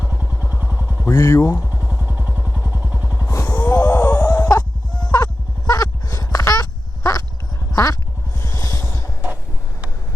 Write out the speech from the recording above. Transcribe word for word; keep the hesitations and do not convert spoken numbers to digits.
ಅಯ್ಯೋ.